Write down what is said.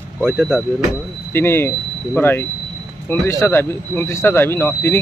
Koita dabi no? Tini prai 29ta dabi, 29ta dabi no. Tini.